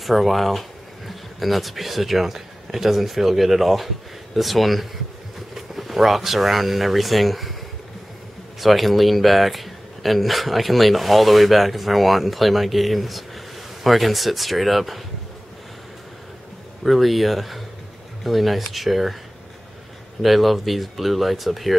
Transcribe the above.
For a while, and that's a piece of junk. It doesn't feel good at all. This one rocks around and everything, so I can lean back, and I can lean all the way back if I want and play my games, or I can sit straight up. Really, really nice chair. And I love these blue lights up here.